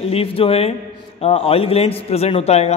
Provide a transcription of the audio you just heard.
Leaf जो है oil glands present होता है।